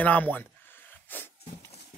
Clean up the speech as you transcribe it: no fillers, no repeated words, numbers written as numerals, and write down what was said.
Vietnam one.